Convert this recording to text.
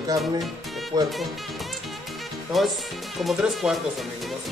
Carne de puerco. No, es como 3/4, amigos.